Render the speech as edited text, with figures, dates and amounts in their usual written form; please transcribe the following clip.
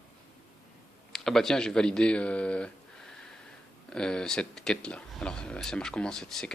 Ah bah tiens, j'ai validé cette quête-là. Alors, ça marche comment cette